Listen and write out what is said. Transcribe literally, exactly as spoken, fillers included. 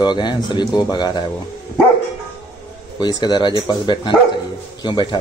Dog हैं, सभी को भगा रहा है वो। कोई इसके दरवाजे के पास बैठना नहीं चाहिए। क्यों बैठा?